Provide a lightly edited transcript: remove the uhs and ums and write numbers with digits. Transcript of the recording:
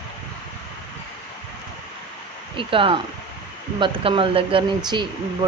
ఇక బతుకమ్మల దగ్గర నుంచి.